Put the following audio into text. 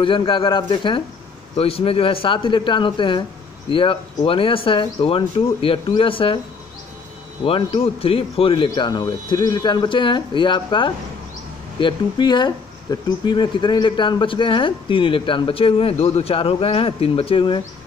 Hydrogen का अगर आप देखें तो इसमें जो है 7 इलेक्ट्रॉन होते हैं। यह 1s है तो 1 2, यह 2s है, 1 2 3 4 इलेक्ट्रॉन हो गए, 3 इलेक्ट्रॉन बचे हैं। तो ये आपका यह 2p है, तो 2p में कितने इलेक्ट्रॉन बच गए हैं? 3 इलेक्ट्रॉन बचे हुए हैं, 2 2 4 हो गए हैं, 3 बचे हुए हैं।